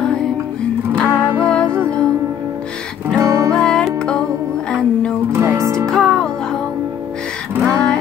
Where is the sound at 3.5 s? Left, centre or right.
Centre.